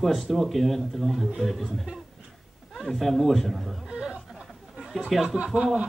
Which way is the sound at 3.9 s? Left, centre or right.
Right.